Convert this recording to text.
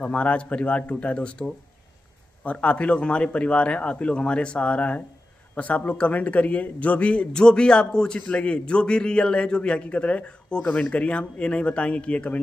तो हमारा आज परिवार टूटा है दोस्तों, और आप ही लोग हमारे परिवार हैं, आप ही लोग हमारे सहारा हैं। बस आप लोग कमेंट करिए, जो भी आपको उचित लगे, जो भी रियल है, जो भी हकीकत रहे, वो कमेंट करिए। हम ये नहीं बताएंगे कि ये कमेंट।